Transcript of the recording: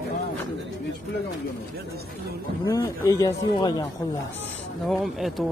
Buni egasi yo'q ekan xullas. Davom.